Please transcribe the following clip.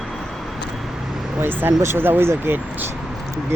ওই সাইনবোর্ড সোজা ওই যে গেট।